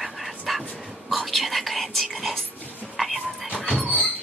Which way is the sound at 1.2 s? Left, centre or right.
Centre.